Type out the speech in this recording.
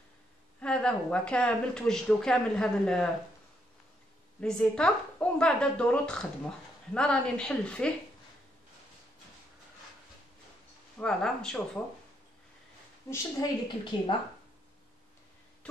هذا هو كامل، توجدوا كامل هذا les étapes ومن بعد الدورو تخدموه. هنا راني نحل فيه. Voilà، نشوفوا، نشد هاي ديك الكيله.